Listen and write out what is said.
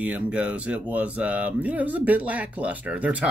goes, it was, it was a bit lackluster. Their